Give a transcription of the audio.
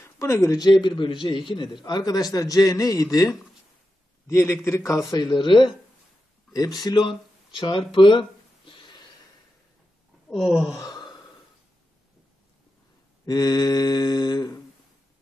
Buna göre C1 bölü C2 nedir? Arkadaşlar C neydi? Dielektrik katsayıları epsilon çarpı.